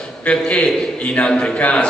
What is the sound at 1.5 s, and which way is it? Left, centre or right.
Speech, left.